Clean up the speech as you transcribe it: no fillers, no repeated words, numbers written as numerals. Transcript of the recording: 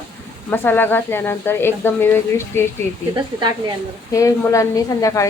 मसाला घातल्यानंतर एकदम वेगळीच टेस्ट येते. हे मुलांनी संध्याकाळी.